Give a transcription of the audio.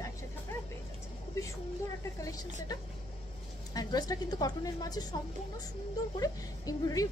একসাথে আপনারা পেয়ে যাচ্ছেন। খুবই সুন্দর একটা কালেকশন সেটা। অ্যান্ড ড্রেসটা কিন্তু কটনের মাঝে সম্পূর্ণ সুন্দর করে এমব্রয়ডারি।